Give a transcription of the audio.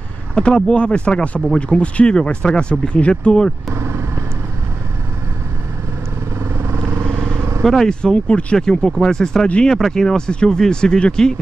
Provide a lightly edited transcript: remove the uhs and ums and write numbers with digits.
Aquela borra vai estragar sua bomba de combustível, vai estragar seu bico injetor. Agora é isso, vamos curtir aqui um pouco mais essa estradinha. Para quem não assistiu esse vídeo aqui,